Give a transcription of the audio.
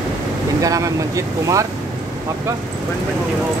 इनका नाम है मंजीत कुमार। आपका?